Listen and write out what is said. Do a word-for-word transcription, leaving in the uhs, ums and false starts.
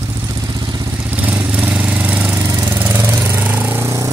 (no speech)